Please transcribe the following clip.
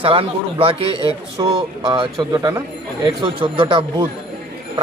সালানপুর ব্লকে 114টা না 114টা বুথ।